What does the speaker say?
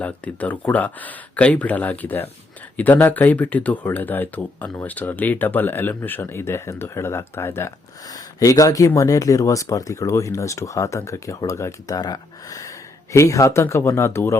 ಆಗ್ತಿದ್ದರೂ ಕೂಡ ಕೈ ಬಿಡಲಾಗಿದೆ. ಇದನ್ನ ಕೈ ಬಿಟ್ಟಿದ್ದು ಒಳ್ಳೆಯದಾಯಿತು ಅನ್ನುವಷ್ಟರಲ್ಲಿ ಡಬಲ್ ಎಲಿಮಿನೇಷನ್ ಇದೆ ಎಂದು ಹೇಳಲಾಗ್ತಾ ಇದೆ. ಹೀಗಾಗಿ ಮನೆಯಲ್ಲಿರುವ ಸ್ಪರ್ಧಿಗಳು ಇನ್ನಷ್ಟು ಆತಂಕಕ್ಕೆ ಒಳಗಾಗಿದ್ದಾರೆ. ಈ ಆತಂಕವನ್ನ ದೂರ.